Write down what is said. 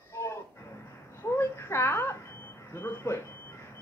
Holy crap. It's an earthquake.